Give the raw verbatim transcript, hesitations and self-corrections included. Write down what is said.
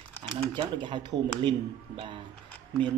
អាហ្នឹងអញ្ចឹងដូចគេហៅ tourmaline បាទមាន។